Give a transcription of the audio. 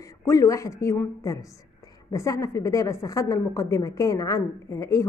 كل واحد فيهم درس. بس إحنا في البداية بس خدنا المقدمة كان عن إيه.